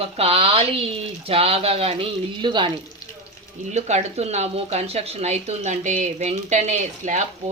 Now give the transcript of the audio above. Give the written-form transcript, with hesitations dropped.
ఖాళీ జాగా కానీ ఇల్లు కానీ, ఇల్లు కడుతున్నాము, కన్స్ట్రక్షన్ అవుతుందంటే వెంటనే స్లాబ్.